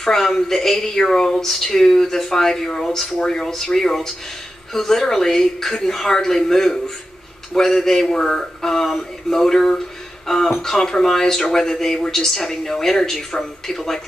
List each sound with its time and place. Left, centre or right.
0.0 s speech: centre